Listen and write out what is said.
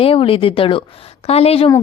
ಉಳಿದಿದ್ದಳು. College.